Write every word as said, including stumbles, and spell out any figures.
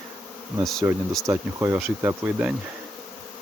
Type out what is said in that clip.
У нас сьогодні достатньо хороший теплий день.